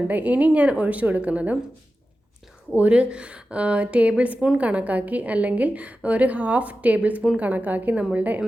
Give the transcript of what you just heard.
ഇനി ഞാൻ ഒഴിച്ചു കൊടുക്കുന്നത് ഒരു ടേബിൾ സ്പൂൺ കണക്കാക്കി അല്ലെങ്കിൽ ഒരു half table spoon കണക്കാക്കി നമ്മളുടെ